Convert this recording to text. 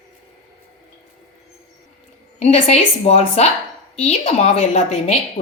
இந்த சைஸ் பால்ஸாக இந்த மாவு எல்லாத்தையுமே.